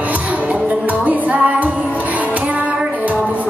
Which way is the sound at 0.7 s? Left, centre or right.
Right.